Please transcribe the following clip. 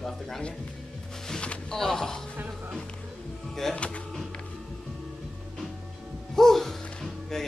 Off the ground again. Oh. Kind of off. Good. Whew. Good.